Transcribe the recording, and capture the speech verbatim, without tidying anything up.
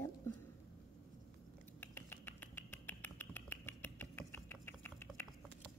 Yep.